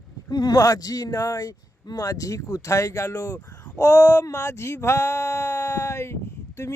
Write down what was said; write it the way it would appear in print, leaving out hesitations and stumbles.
মাঝি নাই, মাঝি কোথায় গেল? ও মাঝি ভাই, তুমি।